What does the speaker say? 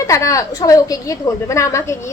তারা সবাই ওকে গিয়ে ধরবে, মানে আমাকে গিয়ে।